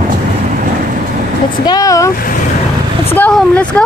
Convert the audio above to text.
Let's go. Let's go home. Let's go.